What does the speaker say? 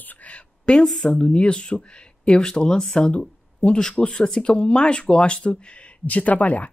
Pensando nisso, eu estou lançando um dos cursos assim que eu mais gosto de trabalhar.